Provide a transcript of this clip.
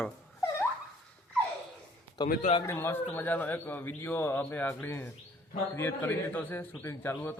તો મિત્રો, આગળ મસ્ત મજાનો એક વિડીયો અમે આગળ ક્રિએટ કરી લીધો છે, શૂટિંગ ચાલુ હતું.